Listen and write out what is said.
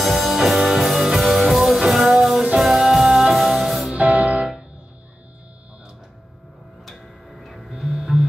我超想。